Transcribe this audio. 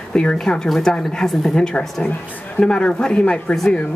But your encounter with Diamond hasn't been interesting. No matter what he might presume,